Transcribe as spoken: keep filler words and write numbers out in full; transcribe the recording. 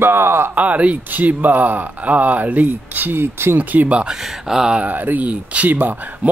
Ali Kiba, Ali Ki, King Kiba, Ali Kiba.